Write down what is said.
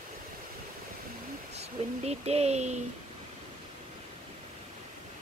It's windy day.